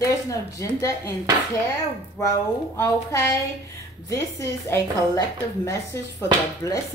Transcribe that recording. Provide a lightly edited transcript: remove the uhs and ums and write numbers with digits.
There's no gender in tarot, okay? This is a collective message for the blessing.